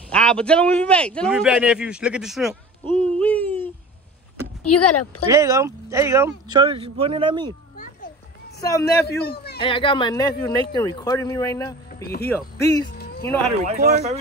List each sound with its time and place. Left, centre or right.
0.1 s speech: centre
3.0 s a sound: centre
4.6 s speech: left
5.2 s speech: centre
7.7 s children playing: left
8.5 s a man's voice: centre
8.8 s a man's voice: left
9.6 s speech: centre
13.7 s a man's voice: right